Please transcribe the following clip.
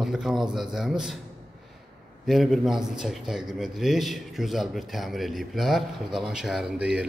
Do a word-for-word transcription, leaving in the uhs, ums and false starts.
Hörmətli kanal izləyicilərimiz, yeni bir mənzil çəkib təqdim edirik. Gözəl bir təmir eləyiblər. Xırdalan şəhərində yerləşir.